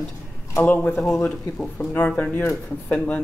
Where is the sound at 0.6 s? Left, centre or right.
Left.